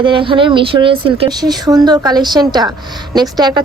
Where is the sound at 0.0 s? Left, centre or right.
Centre.